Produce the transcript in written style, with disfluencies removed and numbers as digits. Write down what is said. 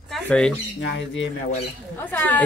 Sí. Ay, sí, mi abuela. O sea,